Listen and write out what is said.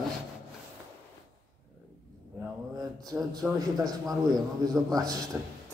Ja mówię, co on się tak smaruje? Mówię, zobaczysz, to.